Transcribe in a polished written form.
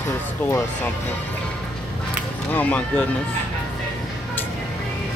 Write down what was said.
To the store or something. Oh my goodness.